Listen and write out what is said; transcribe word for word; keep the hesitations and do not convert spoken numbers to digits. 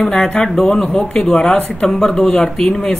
बनाया था? डॉन हो के द्वारा सितंबर दो हज़ार तीन में।